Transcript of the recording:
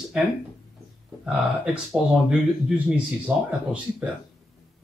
N exposant 12600 est aussi pair.